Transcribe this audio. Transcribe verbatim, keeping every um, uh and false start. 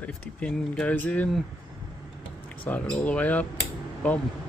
Safety pin goes in, slide it all the way up, boom.